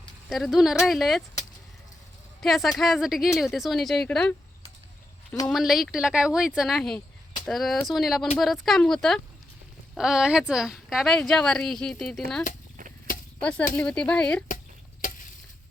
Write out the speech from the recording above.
तर धुणं राहिलंयच. ठेसा खायसाठी गेली होती सोनीच्या इकडं. मग म्हणलं एकटीला काय व्हायचं नाही, तर सोनीला पण बरंच काम होतं. ह्याचं काय बाई, ज्वारी ही ती तिनं पसरली होती बाहेर.